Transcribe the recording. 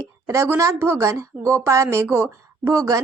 Raghunath Bhogan, Gopal मेघो Bhogan.